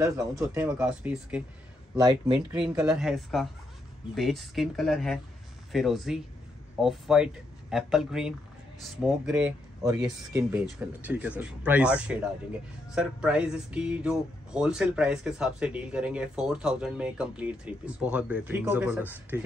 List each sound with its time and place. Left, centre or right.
0.0 s speech: centre
2.0 s speech: centre
2.8 s speech: centre